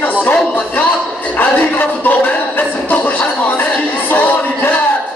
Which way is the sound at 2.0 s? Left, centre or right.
Left.